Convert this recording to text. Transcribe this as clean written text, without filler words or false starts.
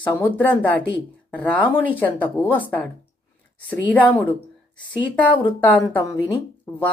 సముద్రం దాటి రాముని చెంతకు వస్తాడు. శ్రీరాముడు సీతా వృత్తాంతం విని.